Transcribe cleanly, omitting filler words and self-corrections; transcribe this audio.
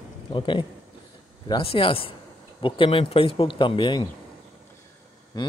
Ok. Gracias. Búsqueme en Facebook también.